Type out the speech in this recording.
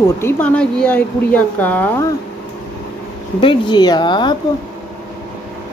रोटी बना गया है गुड़िया का। बैठ जाइए आप।